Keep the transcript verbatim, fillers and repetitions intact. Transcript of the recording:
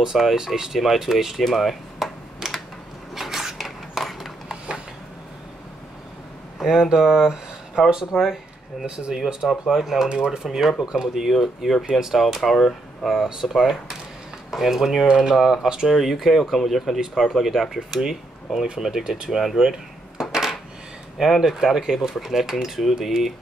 Size H D M I to H D M I. And uh, power supply, and this is a U S style plug. Now when you order from Europe, it'll come with a Euro European style power uh, supply. And when you're in uh, Australia or U K, it'll come with your country's power plug adapter free, only from Addicted to Android. And a data cable for connecting to the